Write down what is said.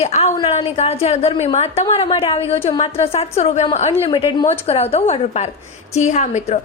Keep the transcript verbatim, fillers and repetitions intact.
આ ઉનાળાની કાળઝાળ ગરમીમાં તમારા માટે આવી ગયો છે માત્ર સાતસો રૂપિયામાં અનલિમિટેડ મોજ કરાવતો વોટર પાર્ક. જી હા મિત્રો.